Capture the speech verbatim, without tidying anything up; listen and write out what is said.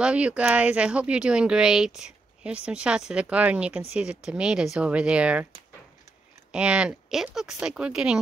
Love you guys. I hope you're doing great. Here's some shots of the garden. You can see the tomatoes over there. And it looks like we're getting